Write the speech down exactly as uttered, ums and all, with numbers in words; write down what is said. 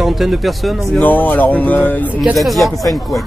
Quarantaine de personnes environ? Non, alors on, a, on nous a dit à peu près une, ouais,